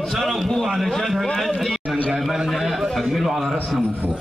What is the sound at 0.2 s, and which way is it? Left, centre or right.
Speech, centre.